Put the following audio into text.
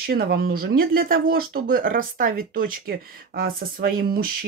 Мужчина вам нужен не для того, чтобы расставить точки со своим мужчиной.